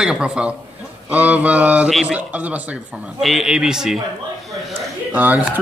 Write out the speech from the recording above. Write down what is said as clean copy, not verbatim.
Second profile of the best deck of the format. ABC.